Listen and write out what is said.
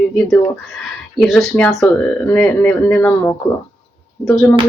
Відео, і вже ж м'ясо не намокло. То вже, мабуть,